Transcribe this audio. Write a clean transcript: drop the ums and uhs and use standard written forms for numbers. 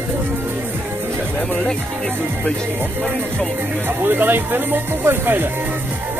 Ik ben helemaal lek. Ik doe het beest, man. Wat moet ik allemaal doen? Dan moet ik alleen filmen of ook meespelen?